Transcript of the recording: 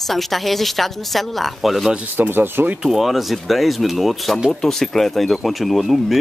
Está registrado no celular. Olha, nós estamos às 8 horas e 10 minutos, a motocicleta ainda continua no meio.